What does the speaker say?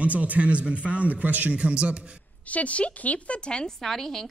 Once all 10 has been found, the question comes up. Should she keep the 10 snotty